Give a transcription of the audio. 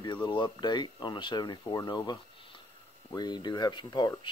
Give you a little update on the 74 Nova. We do have some parts.